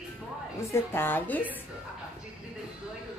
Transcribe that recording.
Os detalhes.